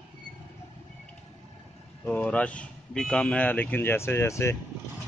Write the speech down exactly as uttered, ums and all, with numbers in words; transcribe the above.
तो रश भी कम है, लेकिन जैसे जैसे।